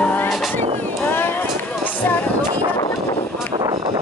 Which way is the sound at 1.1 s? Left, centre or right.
Left.